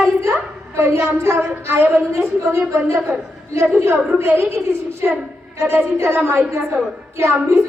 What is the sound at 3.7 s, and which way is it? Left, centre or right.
Speech, right.